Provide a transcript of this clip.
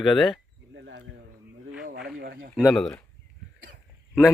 இருக்காது. இல்லை, அது மெதுவாக வளைஞ்சு வளைஞ்சு. இந்தாண்ட வந்துரு.